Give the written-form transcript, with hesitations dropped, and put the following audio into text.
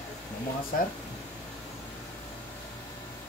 Vamos a hacer.